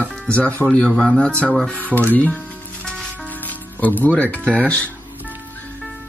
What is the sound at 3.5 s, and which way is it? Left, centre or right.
Music, left.